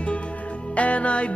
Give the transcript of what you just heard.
And I